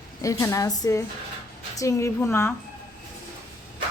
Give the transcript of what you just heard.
এখানে আছে চিংড়ি ভুনা।